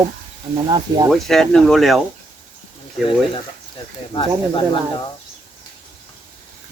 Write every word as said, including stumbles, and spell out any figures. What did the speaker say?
อันนั้นน่าเสีย โอ้ยแสนหนึ่งโลแล้ว เดี๋ยวเว้ย แสนหนึ่งก็ได้หลาย